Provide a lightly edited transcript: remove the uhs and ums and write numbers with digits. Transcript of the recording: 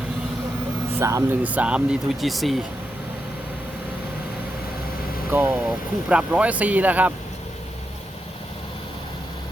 313 D2GC ก็คู่ปรับ104แล้วครับ